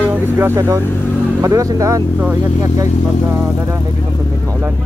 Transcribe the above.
Yung disgrasya doon. Madulas yung daan. So ingat-ingat guys pag dadaan kayo dito pag medyo maulan.